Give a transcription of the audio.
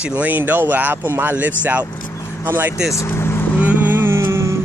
She leaned over, I put my lips out. I'm like this.